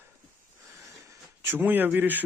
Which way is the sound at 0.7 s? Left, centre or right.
Right.